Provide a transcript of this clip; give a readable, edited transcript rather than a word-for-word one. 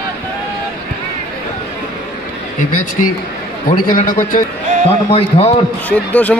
এই ম্যাচটি পরিচালনা করছে তন্ময় ধর। 14।